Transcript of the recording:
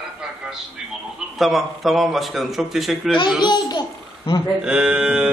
Ben karşılayayım onu, olur mu? Tamam başkanım. Çok teşekkür ediyoruz.